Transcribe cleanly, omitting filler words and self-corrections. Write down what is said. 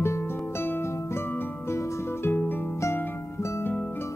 (no speech)